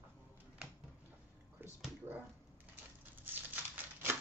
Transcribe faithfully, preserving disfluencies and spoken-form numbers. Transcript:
Chris Bigras.